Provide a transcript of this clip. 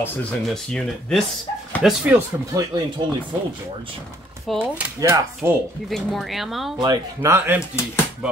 Else is in this unit. This feels completely and totally full, George. Full? Yeah, full. You think more ammo? Like, not empty, but